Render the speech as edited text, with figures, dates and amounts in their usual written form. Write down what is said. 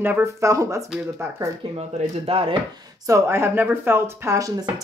Never felt, that's weird that that card came out that I did that, eh? So I have never felt passion this